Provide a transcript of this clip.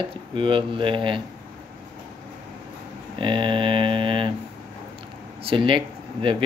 We will select the.